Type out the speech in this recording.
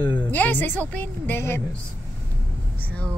Yes, it's open. They have. Yes. So.